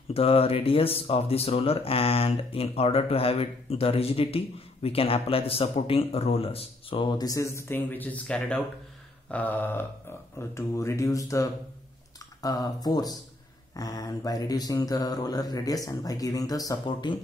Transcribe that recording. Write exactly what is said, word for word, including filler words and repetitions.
the radius of this roller, and in order to have it the rigidity, we can apply the supporting rollers. So this is the thing which is carried out uh, to reduce the uh, force, and by reducing the roller radius and by giving the supporting.